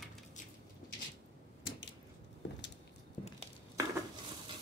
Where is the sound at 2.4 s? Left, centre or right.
Left.